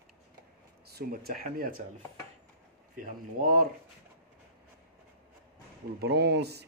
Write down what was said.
السومه تاعها 100,000. فيها ال noir وال bronze.